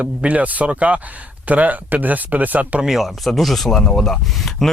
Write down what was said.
Біля 40-50 проміле. Це дуже солена вода. Ну.